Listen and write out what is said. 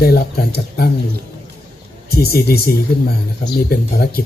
ได้รับการจัดตั้ง TCDC ขึ้นมานะครับนี่เป็นภารกิจ